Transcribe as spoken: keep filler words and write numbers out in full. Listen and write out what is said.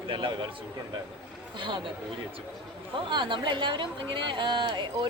ഇതെല്ലാം വേറെ ഷൂട്ടുണ്ടായിരുന്നു, ഊരി വെച്ചു. അപ്പോൾ ആ നമ്മളെല്ലാവരും ഇങ്ങനെ ആ, ഓരോ.